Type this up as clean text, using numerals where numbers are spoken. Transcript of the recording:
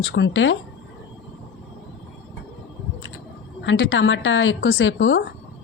ఉంచుకుంటే అంటే టమాటా ఎక్కువసేపు.